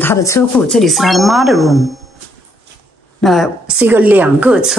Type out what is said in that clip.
它的车库，这里是它的 mud room，那是一个两个车。